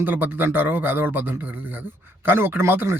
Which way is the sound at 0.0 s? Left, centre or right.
Right.